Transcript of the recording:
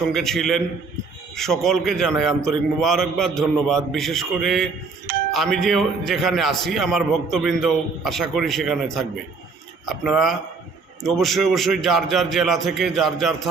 সঙ্গে ছিলেন, সকলকে জানাই আন্তরিক মুবারকবাদ, ধন্যবাদ। বিশেষ করে আমি যেখানে আছি আমার ভক্তবৃন্দ আশা করি সেখানে থাকবে। আপনারা অবশ্যই অবশ্যই যার যার জেলা থেকে যার যার।